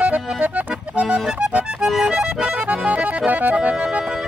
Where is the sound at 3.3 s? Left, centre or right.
Right.